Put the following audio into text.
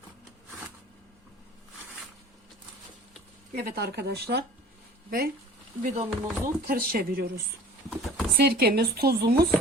Evet arkadaşlar, ve bidonumuzu ters çeviriyoruz. Sirkemiz, tuzumuz.